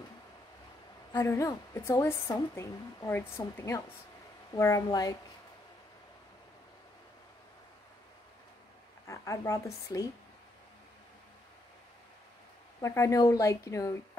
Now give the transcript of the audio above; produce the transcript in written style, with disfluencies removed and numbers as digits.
I don't know. It's always something or it's something else where I'm like, I'd rather sleep. Like, I know, like, you know,